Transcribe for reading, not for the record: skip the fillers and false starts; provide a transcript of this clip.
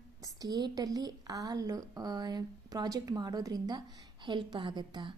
ಸ್ಟೇಟಲ್ಲಿ ಆ ಪ್ರಾಜೆಕ್ಟ್ ಮಾಡೋದ್ರಿಂದ ಹೆಲ್ಪ್ ಆಗುತ್ತಾ?